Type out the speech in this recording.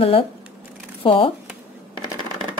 Envelope for.